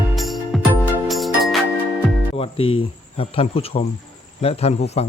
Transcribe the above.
สวัสดีครับท่านผู้ชมและท่านผู้ฟัง